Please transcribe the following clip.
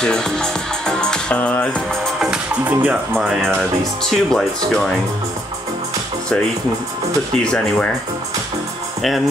I've even got my these tube lights going, so you can put these anywhere. And